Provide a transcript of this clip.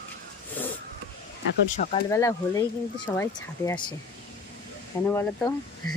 এখন সকালবেলা হলেই কিন্তু সবাই ছাদে আসে, কেন বলো তো?